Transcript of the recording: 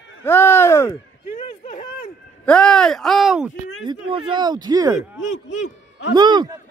Hey! Here is the hand! Hey, out! It was out here. Look, look, look!